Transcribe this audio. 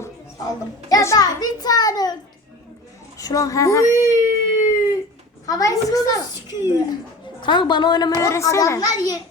Aldım. Ya da bir tane. Şuna he he. Havaya sıksana. Kanka, bana oynamayı öğretsene. Adamlar.